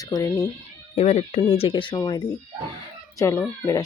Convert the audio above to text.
করে নিই, এবার একটু নিজেকে সময় দিই। চলো বেড়া।